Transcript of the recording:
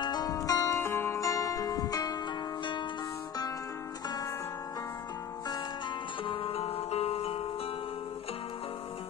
(no speech)